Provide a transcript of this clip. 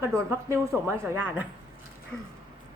กระโดนพักติ้วส่งมาให้สาวย่านะ